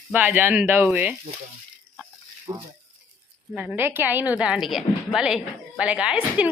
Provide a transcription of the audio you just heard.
ಬಾಜ ಅಂದವ್ವೆ ನಂದೇಕೆ 500 ದಾಂಡಿಗೆ. ಬಲೆ ಬಲೆ ಗಾಯ್ಸ್.